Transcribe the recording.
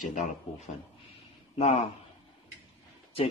剪刀的部分。那这。